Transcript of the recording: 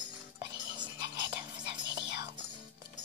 But it isn't the end of the video.